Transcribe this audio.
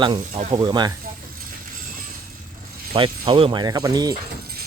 ลังเอา power มา ถอย power ใหม่นะครับวันนี้